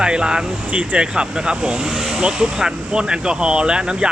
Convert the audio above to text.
ร้าน TJ Club นะครับผมรถทุกคันพ่นแอลกอฮอล์และน้ำยา